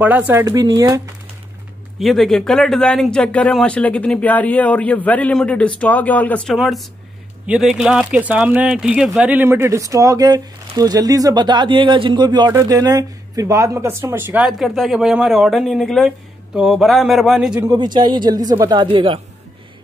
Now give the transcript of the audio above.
बड़ा सेट भी नहीं है। ये देखें colour designing check करें, माशाल्लाह कितनी प्यारी है। और ये very limited stock है ऑल कस्टमर्स, ये देख लें आपके सामने, ठीक है, very limited stock है। तो जल्दी से बता दिएगा जिनको भी ऑर्डर देना है, फिर बाद में कस्टमर शिकायत करता है कि भाई हमारे ऑर्डर नहीं निकले। तो बराए मेहरबानी जिनको भी चाहिए जल्दी से बता दिएगा।